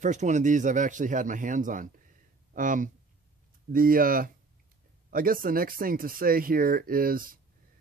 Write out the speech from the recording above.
First one of these I've actually had my hands on. I guess the next thing to say here is